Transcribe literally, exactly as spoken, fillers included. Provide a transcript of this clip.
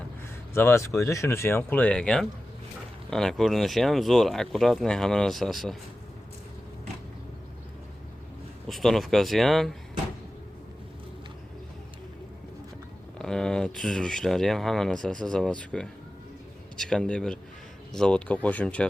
Заводской da shunisi ham qulay ekan. Mana ko'rinishi ham zo'r, аккуратный hamma narsasi. Установка si ham, tuzilishlari ham, hamma narsasi заводской. Hech qanday bir zavodga qo'shimcha.